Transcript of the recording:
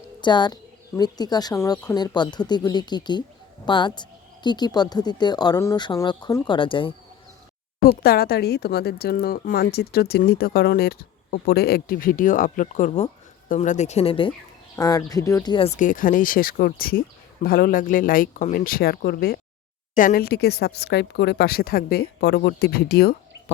4. মৃত্তিকা সংরক্ষণের পদ্ধতিগুলি কী কী? 5. কী কী পদ্ধতিতে অরণ্য সংরক্ষণ করা যায়? খুব তাড়াতাড়ি তোমাদের জন্য মানচিত্র চিহ্নিতকরণের উপরে একটি ভিডিও আপলোড করব, তোমরা দেখে নেবে। আর ভিডিওটি আজকে এখানেই শেষ করছি। ভালো লাগলে like, comment, share করবে। চ্যানেলটিকে সাবস্ক্রাইব করে পাশে থাকবে পরবর্তী ভিডিও।